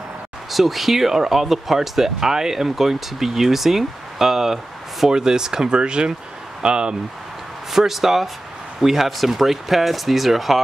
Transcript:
So here are all the parts that I am going to be using for this conversion. First off, we have some brake pads. These are